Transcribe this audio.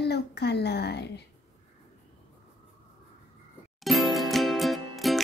Yellow color.